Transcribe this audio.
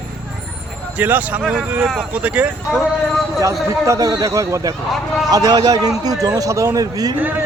জেলা সাংগঠনিকের পক্ষ থেকে। জাস্ট ভিড়টা দেখো, দেখো একবার দেখো, হাজার হাজার কিন্তু জনসাধারণের ভিড়।